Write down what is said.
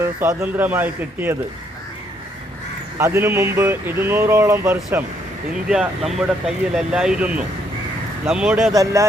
സ്വാതന്ത്ര്യമായി കിട്ടിയത്. അതിനു മുമ്പ് 200ഓളം വർഷം ഇന്ത്യ നമ്മുടെ കയ്യിലല്ലായിരുന്നു, നമ്മുടേതല്ല.